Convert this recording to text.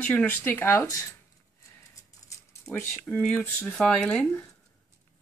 Tuner stick out, which mutes the violin.